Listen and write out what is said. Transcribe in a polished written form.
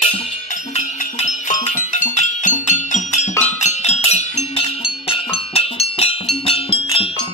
(no speech)